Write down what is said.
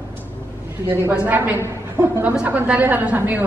Pues Carmen, vamos a contarles a los amigos.